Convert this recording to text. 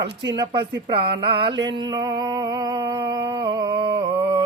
కాల్చిన పసి ప్రాణాలెన్నో.